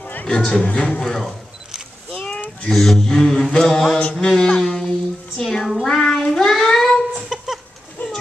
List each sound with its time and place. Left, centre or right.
0.3 s speech: centre
1.0 s speech: centre
2.7 s speech: centre
4.0 s music: centre
5.4 s child singing: centre
7.2 s chicken: centre
8.0 s a sound: left